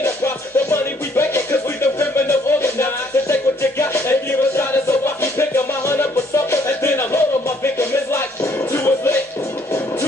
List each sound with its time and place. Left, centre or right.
0.0 s music: left